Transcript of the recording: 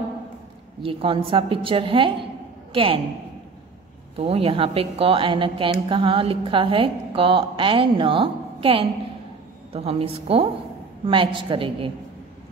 ये कौन सा पिक्चर है? Can. तो यहाँ पे क एन can कहाँ लिखा है? क एन can. तो हम इसको मैच करेंगे।